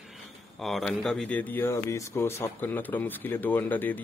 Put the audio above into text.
और अंडा भी दे दिया। अभी इसको साफ करना थोड़ा मुश्किल है, 2 अंडा दे दिया।